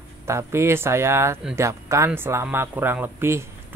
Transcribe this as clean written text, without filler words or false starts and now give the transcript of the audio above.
Tapi saya endapkan selama kurang lebih